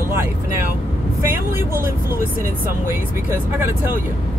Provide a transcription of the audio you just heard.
Life. Now, family will influence it in some ways, because I got to tell you,